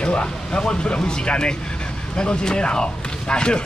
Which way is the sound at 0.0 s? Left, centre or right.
Left.